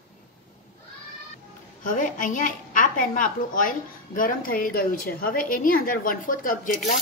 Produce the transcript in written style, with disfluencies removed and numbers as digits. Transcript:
હવે અહીંયા આ પેનમાં આપણું ઓઇલ ગરમ થઈ ગયું છે. હવે એની અંદર 1/4 કપ જેટલા